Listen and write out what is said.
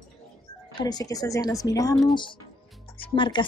Parece que esas ya las miramos. Marca.